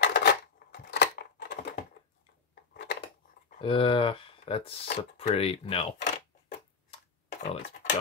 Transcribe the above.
That's a pretty... no. Oh, that's